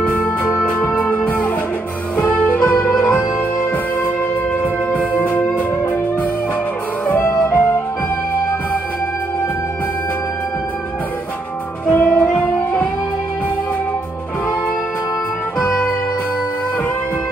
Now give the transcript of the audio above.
(no speech)